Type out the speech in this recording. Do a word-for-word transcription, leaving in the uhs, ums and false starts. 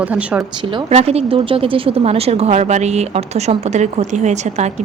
প্রধান সড়ক ছিল। প্রাকৃতিক দুর্যোগে যে শুধু মানুষের ঘর বাড়ি, অর্থ সম্পদের ক্ষতি হয়েছে তা।